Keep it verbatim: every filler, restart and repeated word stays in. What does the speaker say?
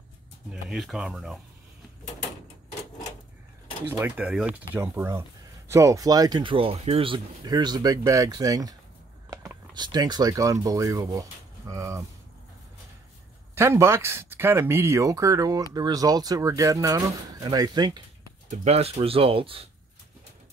Yeah, he's calmer now. He's like that. He likes to jump around. So, fly control. Here's the, here's the big bag thing. Stinks like unbelievable. Um, ten bucks. It's kind of mediocre to the results that we're getting out of. And I think the best results